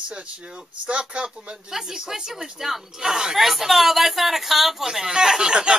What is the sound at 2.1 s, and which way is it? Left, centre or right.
Speech, centre.